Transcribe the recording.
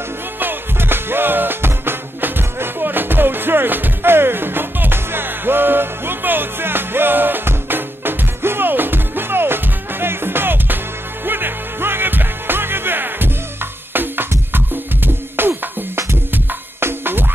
One more time, y'all. And 44 Dre. Hey. One more time. What? One more time, y'all. Come on, come on. Hey, Smoke. Bring it back, bring it back.